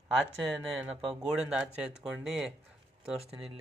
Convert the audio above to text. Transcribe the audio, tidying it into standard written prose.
ಆಚೆನೇ ಏನಪ್ಪ ಗೂಡಿಂದ ಆಚೆ ಎತ್ಕೊಂಡು ತೋರಿಸ್ತೀನಿ ಇಲ್ಲಿ.